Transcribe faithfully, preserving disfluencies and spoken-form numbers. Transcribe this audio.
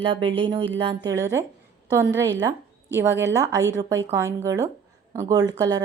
ಇಲ್ಲ, ಬೆಳ್ಳಿನೂ ಇಲ್ಲ ಅಂತೇಳಿದ್ರೆ ತೊಂದರೆ ಇಲ್ಲ. ಇವಾಗೆಲ್ಲ ಐದು ರೂಪಾಯಿ ಕಾಯಿನ್ಗಳು ಗೋಲ್ಡ್ ಕಲರ್.